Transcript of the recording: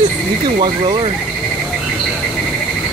You can walk roller.